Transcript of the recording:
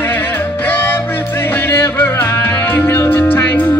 Everything. Whenever I held you tight.